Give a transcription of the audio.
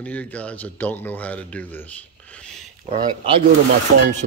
Of you guys that don't know how to do this. All right, I go to my farm.